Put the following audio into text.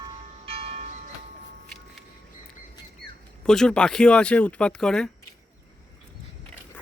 প্রচুর পাখিও আছে, উৎপাত করে।